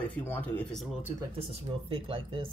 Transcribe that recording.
If you want to, if it's a little too, like this is real thick like this.